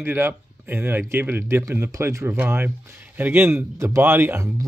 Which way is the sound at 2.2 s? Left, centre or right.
Right.